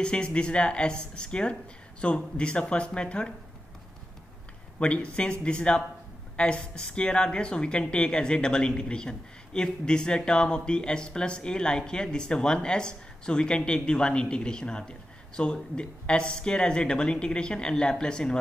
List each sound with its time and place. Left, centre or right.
0.0 s speech: centre
4.7 s speech: left